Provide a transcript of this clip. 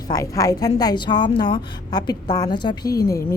ฝ่ายใครท่านใดชอบเนาะพระปิดตานะจ๊ะพี่นี่มี